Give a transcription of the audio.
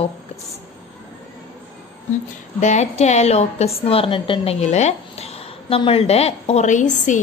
Locus. Data locus എന്ന് പറഞ്ഞിട്ടുണ്ടെങ്കിൽ നമ്മളുടെ ഒറൈസി.